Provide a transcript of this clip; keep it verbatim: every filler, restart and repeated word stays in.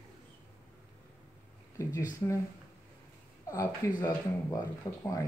कि जिसने आपकी ज़ात मुबारक को।